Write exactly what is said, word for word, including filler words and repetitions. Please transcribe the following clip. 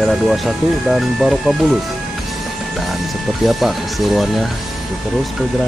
Dua puluh satu dan Barokah Bulus. Dan seperti apa keseruannya, ikuti terus perjalanan.